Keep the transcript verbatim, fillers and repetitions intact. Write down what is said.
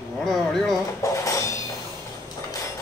വാടാ, അടിയടാ.